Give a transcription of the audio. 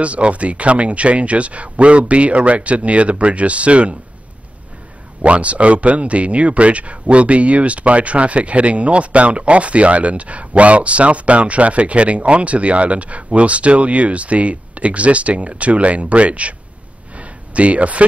Of the coming changes will be erected near the bridges soon. Once open, the new bridge will be used by traffic heading northbound off the island, while southbound traffic heading onto the island will still use the existing two-lane bridge. The official